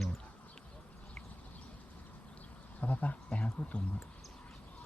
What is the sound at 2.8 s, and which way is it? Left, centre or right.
Speech, left.